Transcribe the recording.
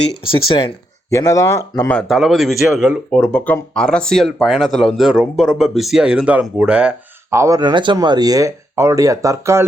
69. என்னதான் நம்ம தளபதி விஜய் அவர்கள் ஒரு பக்கம் அரசியல் பயணத்தில் வந்து ரொம்ப ரொம்ப பிஸியாக இருந்தாலும் கூட, அவர் நினச்ச மாதிரியே அவருடைய தற்காலிக.